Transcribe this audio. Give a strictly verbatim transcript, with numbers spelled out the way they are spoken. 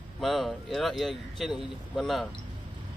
మనం ఎలా- ఇచ్చే మొన్న.